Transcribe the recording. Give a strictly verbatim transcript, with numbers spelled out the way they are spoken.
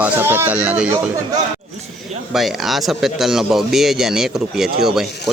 આ સફેદ તલના જોઈ લો ક્વોલિટી ભાઈ. આ સફેદ તલનો ભાવ બે હજાર ને એક રૂપિયા થયો ભાઈ.